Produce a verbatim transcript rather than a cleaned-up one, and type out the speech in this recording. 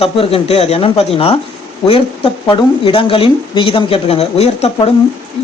தப்பு இருக்குன்ட்டு. அது என்னன்னு பார்த்தீங்கன்னா, உயர்த்தப்படும் இடங்களின் விகிதம் கேட்டிருக்காங்க. உயர்த்தப்படும்.